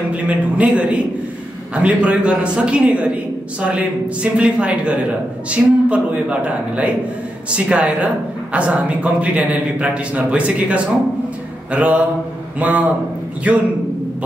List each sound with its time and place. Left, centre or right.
0.1 s a man's voice: centre